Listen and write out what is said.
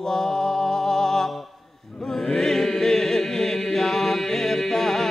Viti niptea.